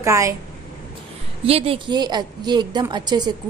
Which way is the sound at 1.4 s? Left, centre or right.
Right.